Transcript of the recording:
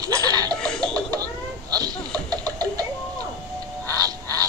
起来喽！